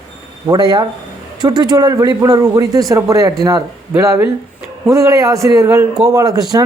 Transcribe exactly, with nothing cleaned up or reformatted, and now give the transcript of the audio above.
உடையார் சுற்றுச்சூழல் விழிப்புணர்வு குறித்து சிறப்புரையாற்றினார். விழாவில் முதுகலை ஆசிரியர்கள் கோபாலகிருஷ்ணன்.